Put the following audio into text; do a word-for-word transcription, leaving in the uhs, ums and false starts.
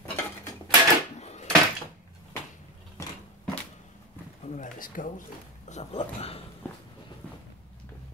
I don't know where this goes. Let's have a look.